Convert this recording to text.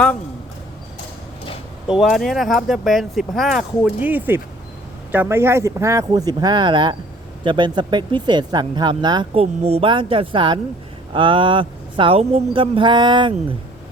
อง ตัวนี้นะครับจะเป็น 15คูณ20 จะไม่ใช่ 15คูณ15 แล้ว จะเป็นสเปคพิเศษสั่งทำนะ กลุ่มหมู่บ้านจัดสรร เสามุมกำแพง